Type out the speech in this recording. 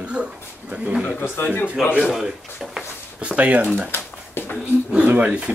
Которые, так сказать, постоянно вызывали себе.